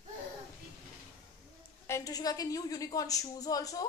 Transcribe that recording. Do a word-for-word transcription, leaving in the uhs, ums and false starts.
And Trishika के new unicorn shoes also.